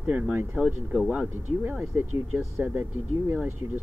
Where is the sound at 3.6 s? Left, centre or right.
Right.